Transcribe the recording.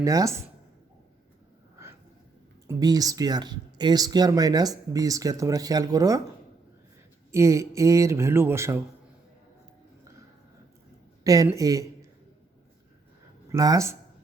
Minus B square, A square minus B square. তোমরা খেয়াল করো, এ এর ভ্যালু বসাও, tan A plus।